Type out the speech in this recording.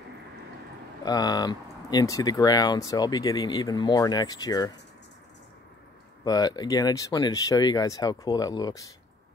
into the ground, so I'll be getting even more next year. But again, I just wanted to show you guys how cool that looks.